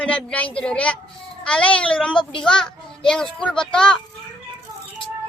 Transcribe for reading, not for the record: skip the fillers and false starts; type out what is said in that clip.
அப்படி வாங்கி தருவார். அதெல்லாம் எங்களுக்கு ரொம்ப பிடிக்கும். எங்கள் ஸ்கூல் பார்த்தா.